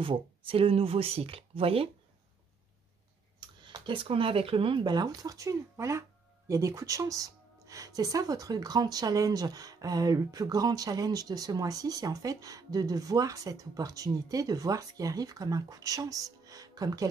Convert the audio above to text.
C'est le nouveau cycle, vous voyez? Qu'est-ce qu'on a avec le monde? Bah, la roue de fortune, voilà. Il y a des coups de chance. C'est ça votre grand challenge, le plus grand challenge de ce mois-ci, c'est en fait de voir cette opportunité, de voir ce qui arrive comme un coup de chance, comme